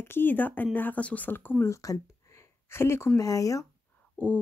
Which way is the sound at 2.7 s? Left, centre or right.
Left.